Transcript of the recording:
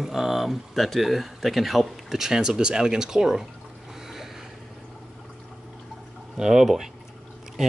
That can help the chance of this elegans coral. Oh boy.